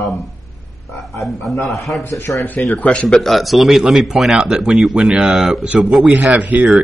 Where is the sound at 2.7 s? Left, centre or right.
Left.